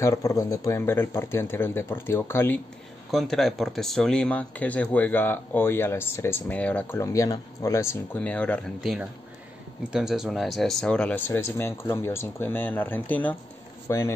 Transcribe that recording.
Por donde pueden ver el partido entre el Deportivo Cali contra Deportes Tolima, que se juega hoy a las 3:30 hora colombiana o a las 5:30 hora argentina. Entonces, una vez a esta hora, a las 3:30 en Colombia o 5:30 en Argentina, pueden